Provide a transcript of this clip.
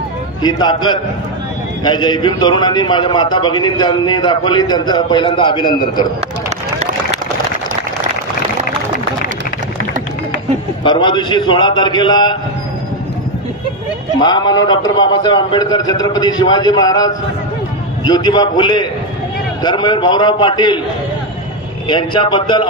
ही ताकद या जयभीम तरुणांनी, माझ्या माता भगिनी त्यांनी दाखवली, त्यांचं पहिल्यांदा अभिनंदन करतो. परवा दिवशी 16 तारखेला महामानव डॉक्टर बाबासाहेब आंबेडकर, छत्रपती शिवाजी महाराज, ज्योतिबा फुले, कर्मवीर भाऊराव पाटील यांच्याबद्दल.